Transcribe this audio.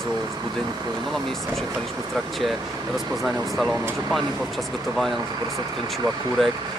W budynku. No na miejsce przyjechaliśmy w trakcie rozpoznania, ustalono, że pani podczas gotowania po prostu odkręciła kurek.